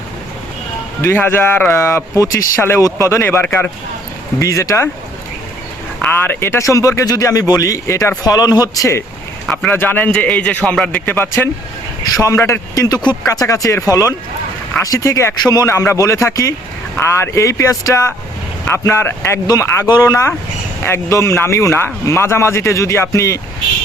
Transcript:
2025 সালে উৎপাদন এবারকার বীজ এটা। আর এটা সম্পর্কে যদি আমি বলি, এটার ফলন হচ্ছে, আপনারা জানেন যে এই যে সম্রাট দেখতে পাচ্ছেন, সম্রাটের কিন্তু খুব কাছাকাছি এর ফলন 80 থেকে 100 মণ আমরা বলে থাকি। আর এই পেঁয়াজটা আপনার একদম আগরও না, একদম নামিও না, মাঝামাঝিতে যদি আপনি